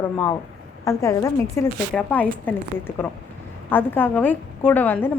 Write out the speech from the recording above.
மாவு. அதுக்காக தான் மிக்சியில் சேர்க்குறப்ப ஐஸ் தண்ணி சேர்த்துக்கிறோம். அதுக்காகவே கூட வந்து நம்ம.